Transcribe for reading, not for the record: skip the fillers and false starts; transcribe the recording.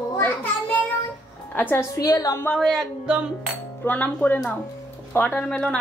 আচ্ছা, শুয়ে লম্বা হয়ে একদম প্রণাম করে নাও। ওয়াটারমেলন।